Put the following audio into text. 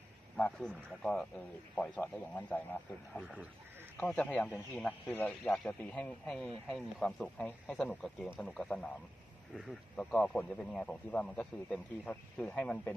มากขึ้น แล้วก็ปล่อยช็อตได้อย่างมั่นใจมากขึ้นครับ ก็จะพยายามเต็มที่นะคือเราอยากจะตีให้มีความสุขให้สนุกกับเกมสนุกกับสนาม แล้วก็ผลจะเป็นยังไงผมคิดว่ามันก็คือเต็มที่คือให้มันเป็น